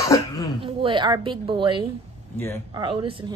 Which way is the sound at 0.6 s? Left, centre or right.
Centre.